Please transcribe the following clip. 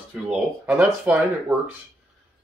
Too low, and that's fine, it works.